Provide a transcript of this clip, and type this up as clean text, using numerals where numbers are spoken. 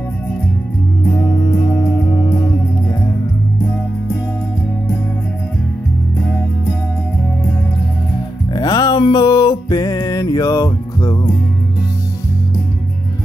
Yeah. I'm open, you're closed.